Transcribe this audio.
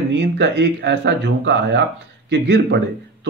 नींद का एक ऐसा झोंका आया कि गिर पड़े। तो।